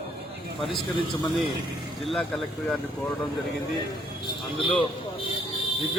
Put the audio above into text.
పరిష్కరించమని జిల్లా కలెక్టర్ గారిని కోరడం జరిగింది. అందులో దివ్య